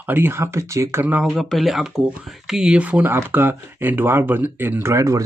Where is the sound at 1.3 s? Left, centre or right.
Centre.